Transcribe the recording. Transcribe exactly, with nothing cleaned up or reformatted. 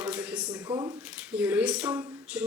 Захисником, юристом.